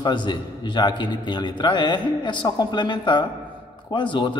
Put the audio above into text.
Fazer? Já que ele tem a letra R, é só complementar com as outras.